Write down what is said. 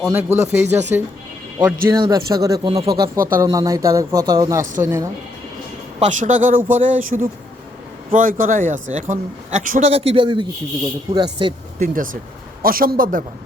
অনেকগুলো পেজ আছে, অরিজিনাল ব্যবসা করে, কোনো প্রকার প্রতারণা নাই, তারা প্রতারণা আশ্রয় নেয় না। 500 টাকার উপরে শুধু ক্রয় করাই আছে। এখন 100 টাকা কীভাবে বিক্রি করবে পুরো সেট, তিনটা সেট, অসম্ভব ব্যাপার।